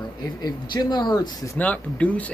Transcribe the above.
If Jalen Hurts does not produce